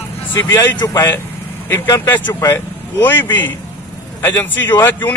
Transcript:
CBI चुप है, income tax चुप है, कोई भी एजेंसी जो है क्यों।